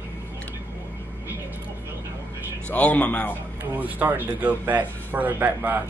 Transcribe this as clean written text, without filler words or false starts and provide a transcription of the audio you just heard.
It's all in my mouth. We're starting to go back further back by.